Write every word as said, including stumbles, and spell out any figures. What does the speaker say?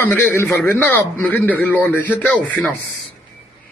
J'étais aux finances.